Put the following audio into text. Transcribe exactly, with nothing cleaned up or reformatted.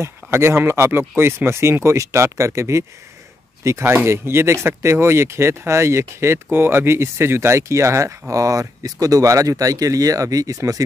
आगे हम आप लोग को इस मशीन को स्टार्ट करके भी दिखाएंगे। ये देख सकते हो ये खेत है, ये खेत को अभी इससे जुताई किया है और इसको दोबारा जुताई के लिए अभी इस मशीन।